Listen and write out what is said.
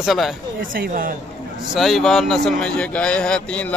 नस्ल है? ये साहीवाल। साहीवाल नस्ल में ये गाय है। 3।